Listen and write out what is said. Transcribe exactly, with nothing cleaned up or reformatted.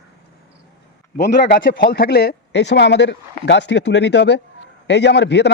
বন্ধুরা, গাছে ফল থাকলে এই সময় আমাদের গাছ থেকে তুলে নিতে হবে। এই যে আমার ভিয়েতনাম।